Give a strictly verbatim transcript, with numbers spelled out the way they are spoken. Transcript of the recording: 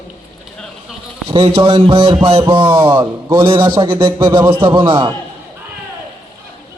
সেই চয়ন ভাইয়ের পায়ে বল, গোলের আশাকে দেখবে ব্যবস্থাপনা।